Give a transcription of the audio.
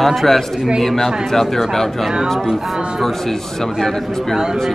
Contrast in the amount that's out there about John Wilkes Booth versus some of the other conspirators.